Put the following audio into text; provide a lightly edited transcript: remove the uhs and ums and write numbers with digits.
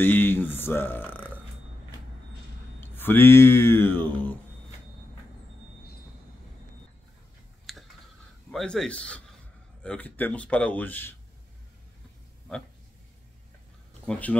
Cinza. Frio. Mas é isso. É o que temos para hoje, né? Continua.